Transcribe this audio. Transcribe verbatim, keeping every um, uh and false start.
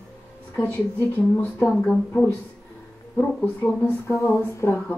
Скачет диким мустангом пульс, руку словно сковала страхом.